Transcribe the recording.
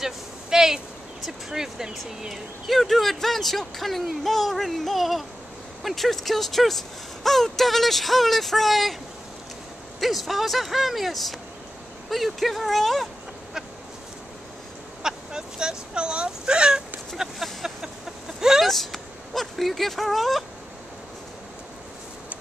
Of faith to prove them to you. You do advance your cunning more and more. When truth kills truth, oh devilish holy fray! These vows are Hermia's. Will you give her o'er? My mustache fell off. Yes. What will you give her o'er?